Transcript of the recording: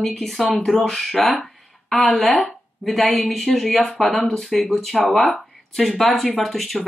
Są droższe, ale wydaje mi się, że ja wkładam do swojego ciała coś bardziej wartościowego.